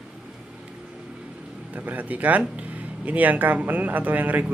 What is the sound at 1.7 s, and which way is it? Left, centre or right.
Speech, right.